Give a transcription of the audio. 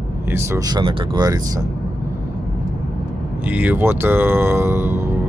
И совершенно, как говорится. И вот.